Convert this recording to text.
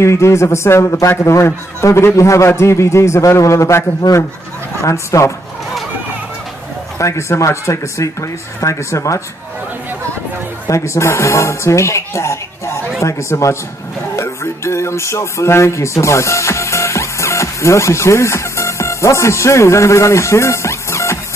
DVDs are for sale at the back of the room. Don't forget you have our DVDs available at the back of the room. And stop. Thank you so much. Take a seat, please. Thank you so much. Thank you so much for volunteering. Thank you so much. Every day I'm shuffling. Thank you so much. You lost your shoes? Lost his shoes. Anybody got any shoes?